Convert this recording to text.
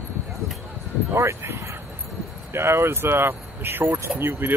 All right, that was a short new video.